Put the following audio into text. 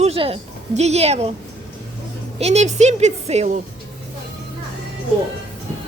Дуже дієво. І не всім під силу. О.